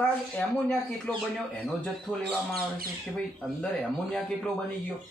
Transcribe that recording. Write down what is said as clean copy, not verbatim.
Ammonia કેટલો બન્યો એનો જથ્થો લેવામાં આવે છે કે ભાઈ અંદર એમોનિયા કેટલો બની ગયો.